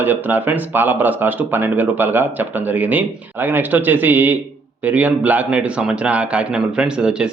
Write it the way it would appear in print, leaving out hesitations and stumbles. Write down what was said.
చెప్తున్నారు friends. పాలబ్రాస్ cost 12,000 రూపాయలుగా చెప్పడం జరిగింది. అలాగే నెక్స్ట్ వచ్చేసి పెరువియన్ బ్లాక్ నైట్కి సంబంధించిన కాకినాడ ఫ్రెండ్స్. ఇది వచ్చేసి.